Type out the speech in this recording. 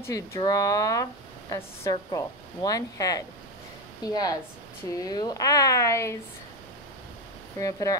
To draw a circle, one head. He has two eyes. We're going to put our